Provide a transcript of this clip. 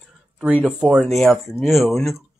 3 to 4 in the afternoon.